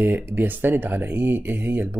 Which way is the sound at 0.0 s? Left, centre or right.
Right.